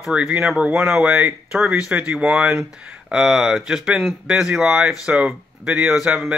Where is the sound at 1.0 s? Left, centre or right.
Right.